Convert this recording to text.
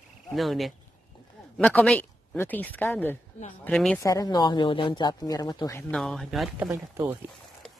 Não, né? Mas como é? Não tem escada? Não. Pra mim isso era enorme. Eu olhando de lá, pra mim era uma torre enorme. Olha o tamanho da torre.